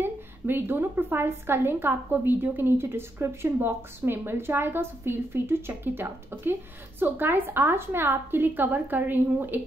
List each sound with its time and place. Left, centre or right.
0.0 s a woman's voice: right